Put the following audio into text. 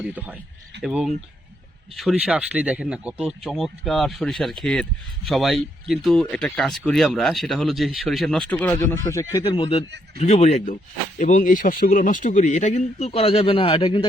হয়। এবং সরিষা আসলেই দেখেন না কত চমৎকার সরিষার ক্ষেত। সবাই কিন্তু একটা কাজ করি আমরা, সেটা হলো যে সরিষা নষ্ট করার জন্য সরিষা ক্ষেতের মধ্যে ঢুকে পড়ি একদম, এবং এই শস্যগুলো নষ্ট করি। এটা কিন্তু করা যাবে না, এটা কিন্তু।